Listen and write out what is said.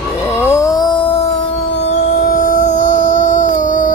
(no speech)